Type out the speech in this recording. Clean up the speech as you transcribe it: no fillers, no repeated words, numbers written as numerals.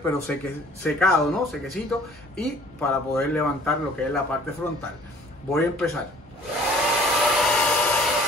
Pero secado, ¿no? Sequecito, y para poder levantar lo que es la parte frontal. Voy a empezar.